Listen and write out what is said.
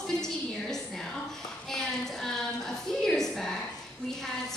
15 years now. And a few years back, we had